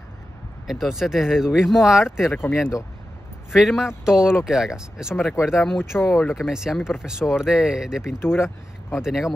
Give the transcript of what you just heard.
Entonces, desde Duvismo Art te recomiendo, firma todo lo que hagas. Eso me recuerda mucho lo que me decía mi profesor de pintura cuando tenía como